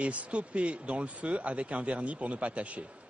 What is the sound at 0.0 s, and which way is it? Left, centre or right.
Speech, right.